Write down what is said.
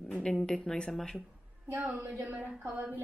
እንዴት ነው የሰማሽው? ያው መጀመሪያ አካባቢ።